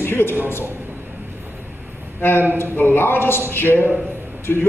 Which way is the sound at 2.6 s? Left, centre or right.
Left.